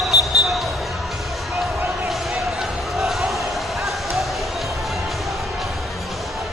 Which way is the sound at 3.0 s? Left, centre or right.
Centre.